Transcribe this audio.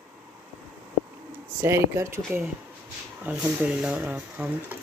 सहरी कर चुके हैं अल्हम्दुलिल्लाह। और अब हम।